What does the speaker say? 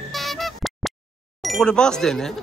これバースデーね。